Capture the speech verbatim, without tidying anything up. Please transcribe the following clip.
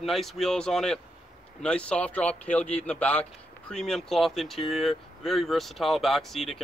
Nice wheels on it, nice soft drop tailgate in the back, premium cloth interior, very versatile back seat. It can